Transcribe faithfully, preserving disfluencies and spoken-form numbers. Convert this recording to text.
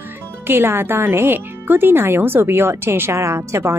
ကေလာသားနဲ့ကုတိနာယုံဆိုပြီးတော့ထင်ရှားတာဖြစ်ပါ